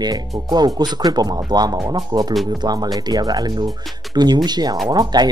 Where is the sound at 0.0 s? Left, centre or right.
Right.